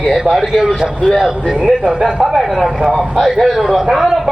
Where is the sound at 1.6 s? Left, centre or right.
Right.